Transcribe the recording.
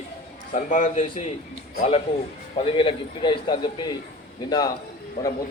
సన్మానం చేసి వాళ్లకు 10,000 గిఫ్ట్గా ఇస్తా అని చెప్పి నిన్న మన.